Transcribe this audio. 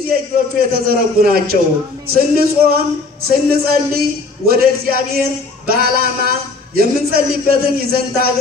እጆቹ የተዘረጉ ናቸው። ስንጾም ስንጸልይ ወደ እግዚአብሔር በዓላማ የምንጸልይበትን ይዘንታ።